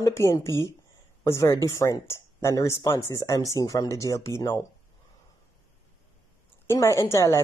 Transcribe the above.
The PNP was very different than the responses I'm seeing from the JLP now. In my entire life,